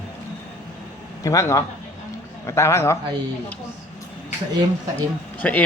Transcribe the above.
ให้พักเหรอ มาตาพักเหรอ ไอ้ ชะเอม ชะเอม ชะเอ